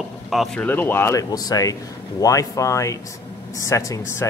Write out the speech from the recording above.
After a little while, it will say Wi-Fi settings.